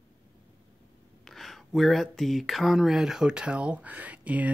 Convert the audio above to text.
We're at the Conrad Hotel in